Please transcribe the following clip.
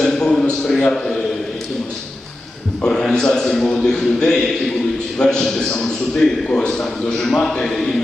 Це не повинно сприяти якимось організації молодих людей, які будуть вершити самосуди, когось там дожимати.